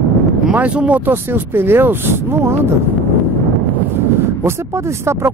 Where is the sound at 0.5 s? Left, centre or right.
Right.